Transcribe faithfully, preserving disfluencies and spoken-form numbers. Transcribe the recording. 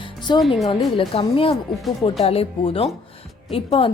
So நீங்கள் வந்து இதில் கம்மியாக உப்பு போட்டாலே போதும். இப்போ வந்து.